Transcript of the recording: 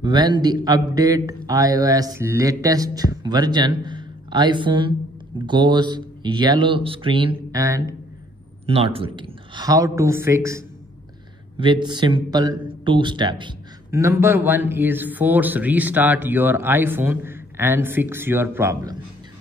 When the update iOS latest version, iPhone goes yellow screen and not working. How to fix with simple two steps. Number one is force restart your iPhone and fix your problem.